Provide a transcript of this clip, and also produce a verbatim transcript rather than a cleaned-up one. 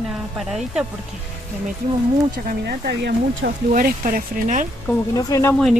Una paradita porque le metimos mucha caminata, había muchos lugares para frenar, como que no frenamos en